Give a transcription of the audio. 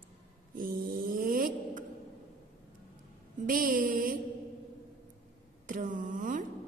1, 2, 3.